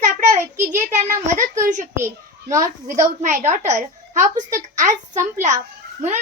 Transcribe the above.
सापडावेत की जे त्यांना मदत करू शकतील. Not without my daughter हा पुस्तक आज संपला म्हणून.